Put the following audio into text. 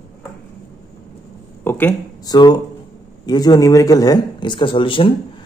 Okay, सो ये जो numerical है इसका सॉल्यूशन।